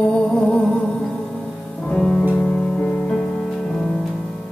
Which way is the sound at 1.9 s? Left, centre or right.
Centre.